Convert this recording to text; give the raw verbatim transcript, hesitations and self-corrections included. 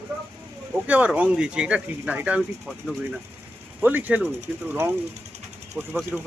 ওকে আবার রং দিয়েছে, এটা ঠিক না, এটা আমি ঠিক পছন্দ করি না। হোলি খেলুন, কিন্তু রং পশু পাখির উপর।